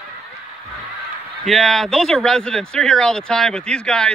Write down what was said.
Yeah, those are residents. They're here all the time, but these guys